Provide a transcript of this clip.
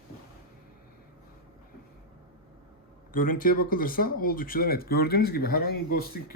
Görüntüye bakılırsa oldukça da net. Gördüğünüz gibi herhangi bir ghosting.